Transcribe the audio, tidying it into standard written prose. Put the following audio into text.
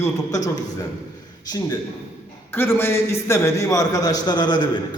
YouTube'da çok izlendi. Şimdi kırmayı istemediğim arkadaşlar aradı beni.